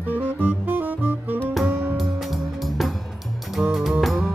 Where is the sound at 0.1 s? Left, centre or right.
Right.